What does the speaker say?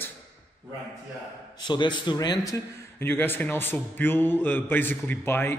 Rent, yeah. So that's the rent, and you guys can also basically buy.